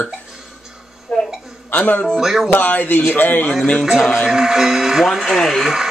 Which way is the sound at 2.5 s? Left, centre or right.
Left.